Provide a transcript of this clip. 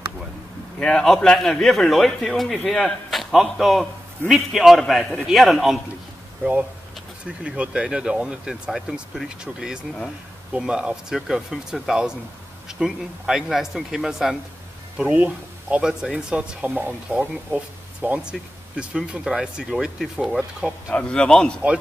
Worden. Herr Ableitner, wie viele Leute ungefähr haben da mitgearbeitet, ehrenamtlich? Ja, sicherlich hat der eine oder andere den Zeitungsbericht schon gelesen, wo wir auf ca. 15.000 Stunden Eigenleistung gekommen sind. Pro Arbeitseinsatz haben wir an Tagen oft 20 bis 35 Leute vor Ort gehabt. Ja, das ist ja Wahnsinn.